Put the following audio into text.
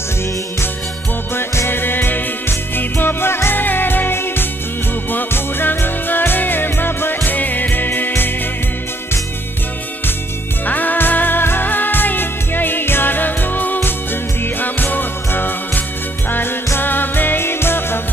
Bo becherei, di bo becherei, bo urang are me becherei. Ai, tia a renguk el di a mo tang, a lda mei me ke